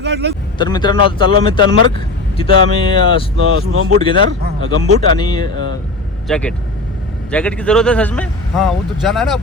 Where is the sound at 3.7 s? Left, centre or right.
Right.